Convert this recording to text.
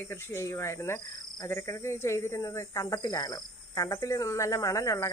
കൃഷി ചെയ്യുമായിരുന്നു. മധുരക്കിഴങ്ങ് ചെയ്തിരുന്നത് കണ്ടത്തിലാണ്. കണ്ടത്തിൽ നല്ല മണലുള്ള.